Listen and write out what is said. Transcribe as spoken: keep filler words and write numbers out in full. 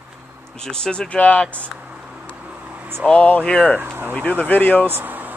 There's your scissor jacks. It's all here. And we do the videos.